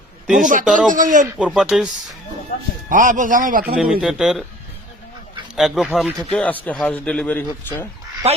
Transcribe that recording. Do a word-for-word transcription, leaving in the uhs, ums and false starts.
তিনশো তেরো প্রপার্টিজ হ্যাঁ বল জামাই বাথরুম। লিমিটেডের অ্যাগ্রো ফার্ম থেকে আজকে হাঁস ডেলিভারি হচ্ছে।